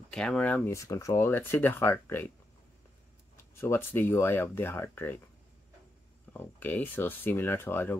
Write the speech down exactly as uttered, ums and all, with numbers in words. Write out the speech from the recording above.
Camera, music control. Let's see the heart rate. So what's the U I of the heart rate? Okay, so similar to other.